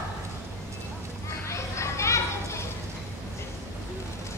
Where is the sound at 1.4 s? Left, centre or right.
Left.